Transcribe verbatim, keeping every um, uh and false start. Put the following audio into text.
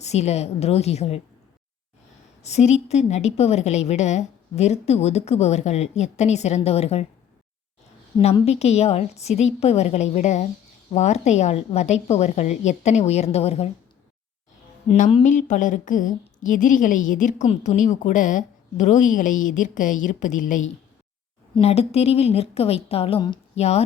சில துரோகிகள். சிரித்து நடிப்பவர்களை விட வெறுத்து ஒதுக்குபவர்கள் எத்தனை சிறந்தவர்கள். நம்பிக்கையால் சிதைப்பவர்களை விட வார்த்தையால் வதைப்பவர்கள் எத்தனை உயர்ந்தவர்கள். நம்மில் பலருக்கு எதிரிகளை எதிர்க்கும் துணிவு கூட துரோகிகளை எதிர்க்க இருப்பதில்லை. நடுத்தெருவில் நிற்க வைத்தாலும் யார்.